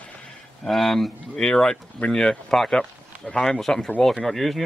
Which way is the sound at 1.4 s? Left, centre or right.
Centre.